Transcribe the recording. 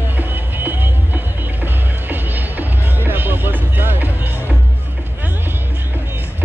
Then that boy bust his tire. Really?